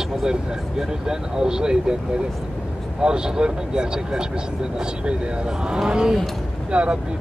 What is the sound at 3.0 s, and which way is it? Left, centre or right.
Speech, centre.